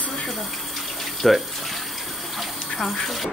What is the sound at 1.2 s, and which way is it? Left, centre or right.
Speech, centre.